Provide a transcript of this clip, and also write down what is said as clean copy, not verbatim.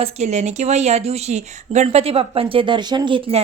केल्याने किंवा या दिवशी गणपती बाप्पांचे दर्शन घेतल्याने.